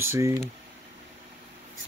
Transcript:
Seed.